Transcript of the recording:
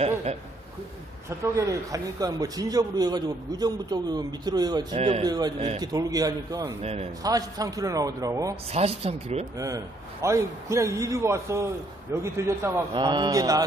저쪽에 가니까 뭐 진접으로 해가지고 의정부 쪽 밑으로 해가지고 진접으로 해가지고 이렇게 돌게 하니까 네네. 43km 나오더라고. 43km요? 예. 아니 그냥 이리 와서 여기 들렸다가 가는 게.